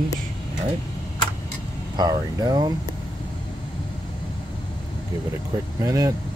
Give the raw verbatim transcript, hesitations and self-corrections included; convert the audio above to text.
All right, powering down. Give it a quick minute.